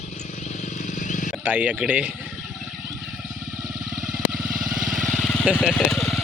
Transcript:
ताई याकडे.